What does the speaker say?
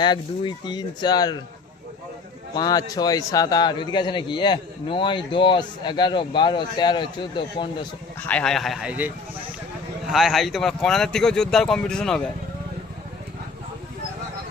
1 2 3 4 5 6 7 8, ওইদিকে আছে নাকি? 9 10 11 12 13 14 15। High high high high রে, হাই হাই, তোমার কণাদের থেকেও জোরদার কম্পিটিশন হবে।